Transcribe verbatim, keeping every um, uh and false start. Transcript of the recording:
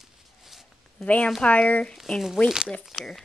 Vampire, and Weightlifter.